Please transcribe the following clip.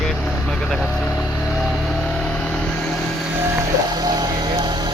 আপনাকে দেখাচ্ছি।